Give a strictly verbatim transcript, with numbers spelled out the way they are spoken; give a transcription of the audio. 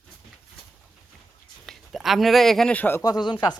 তা আপনারা এখানে স- কতজন কাজ?